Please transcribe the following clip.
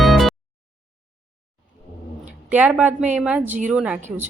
ત્યારબાદ મેં એમાં જીરું નાખ્યું છે.